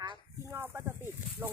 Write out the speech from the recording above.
ที่งอกก็จะติดลง